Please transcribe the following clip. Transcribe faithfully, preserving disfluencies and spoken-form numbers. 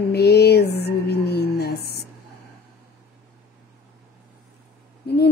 Mesmo, meninas. Meninas.